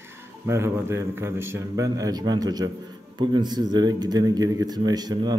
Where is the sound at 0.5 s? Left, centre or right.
Centre.